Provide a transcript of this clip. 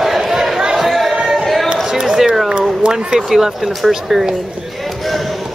2-0, 1:50 left in the first period.